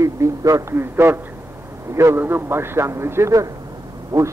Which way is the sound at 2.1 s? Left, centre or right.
Right.